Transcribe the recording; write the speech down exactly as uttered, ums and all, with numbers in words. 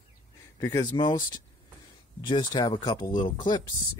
Because most just have a couple little clips.